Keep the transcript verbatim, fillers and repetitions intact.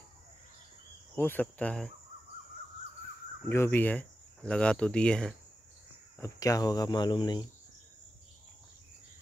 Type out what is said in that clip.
हो सकता है। जो भी है लगा तो दिए हैं, अब क्या होगा मालूम नहीं।